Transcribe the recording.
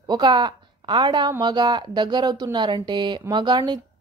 ఒక ఆడ మగ దగ్గరవుతున్నారంటే మగాడిని.